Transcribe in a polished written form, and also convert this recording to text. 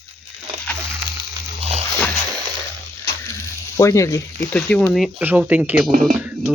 Поняли? І тоді вони жовтенькі будуть.